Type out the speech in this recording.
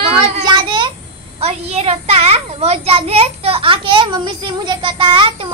बहुत ज्यादा, और ये रोता है बहुत ज्यादा, तो आके मम्मी से मुझे कहता है तो।